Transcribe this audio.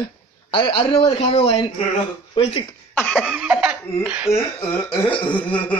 I don't know where the camera went. I don't know. Where's the...